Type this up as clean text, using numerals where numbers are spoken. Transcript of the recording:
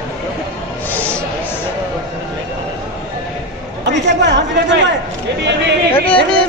अभिषेक भाई, हर्षवर्धन भाई।